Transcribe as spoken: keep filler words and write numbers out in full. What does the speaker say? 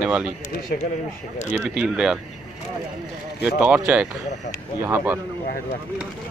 वाली, ये भी तीन रियाल। ये टॉर्च है एक यहाँ पर।